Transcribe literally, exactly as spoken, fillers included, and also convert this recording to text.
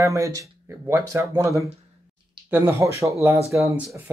Damage, it wipes out one of them. Then the Hotshot Lasguns.